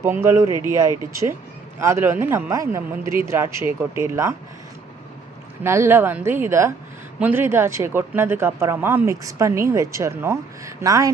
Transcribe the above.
பொங்கலும் ரெடி ஆயிடுச்சு. அதில் வந்து நம்ம இந்த முந்திரி திராட்சையை கொட்டிடலாம். நல்லா வந்து இதை முந்திரி திராட்சையை கொட்டினதுக்கு அப்புறமா மிக்ஸ் பண்ணி வச்சிடணும். நான்.